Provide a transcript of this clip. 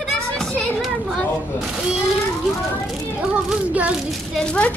Arkadaşlar şeyler var. Havuz gözlükleri bak.